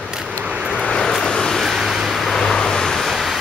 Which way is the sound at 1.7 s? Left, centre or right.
Centre.